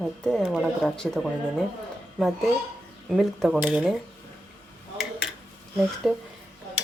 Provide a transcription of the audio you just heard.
ಮತ್ತು ಒಣ ದ್ರಾಕ್ಷಿ ತೊಗೊಂಡಿದ್ದೀನಿ, ಮತ್ತು ಮಿಲ್ಕ್ ತೊಗೊಂಡಿದ್ದೀನಿ. ನೆಕ್ಸ್ಟ್.